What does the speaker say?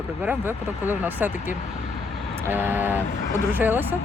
Беремо випадок, коли вона все-таки одружилася.